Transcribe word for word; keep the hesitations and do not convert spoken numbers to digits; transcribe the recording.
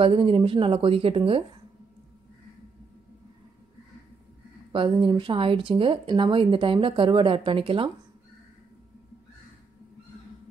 பதினஞ்சு நிமிஷம் நல்லா கொதிக்கட்டுங்க. பதினஞ்சு நிமிஷம் ஆயிடுச்சுங்க. நம்ம இந்த டைமில் கருவாடு ஆட் பண்ணிக்கலாம்.